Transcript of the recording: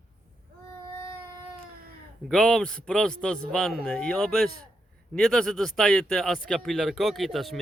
Gołąb prosto z wanny i obyś nie to, że dostaje te askapilarkoki, to.